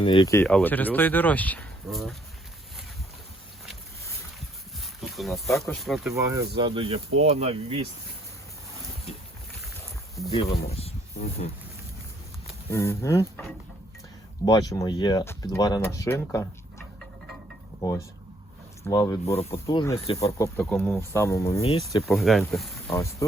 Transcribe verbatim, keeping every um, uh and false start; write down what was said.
Який, але плюс. Через то й дорожче. Ага. Тут у нас також противаги ззаду є по навісці. Дивимось. Угу. Угу. Бачимо, є підварена шинка. Ось. Вал відбору потужності, фаркоп в такому самому місці. Погляньте. А ось тут.